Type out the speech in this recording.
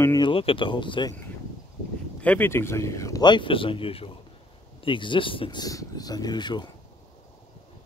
When you look at the whole thing, everything's unusual. Life is unusual. The existence is unusual.